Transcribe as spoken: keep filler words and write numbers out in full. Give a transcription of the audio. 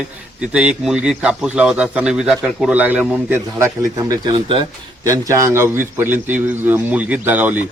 तिथे एक मुलगी कापूस लावत असताना विजा कडकडू लागल्या म्हणून ते झाडाखाली थांबल्याच्या नंतर त्यांच्या अंगावर वीज पडली आणि ती मुलगी दगावली.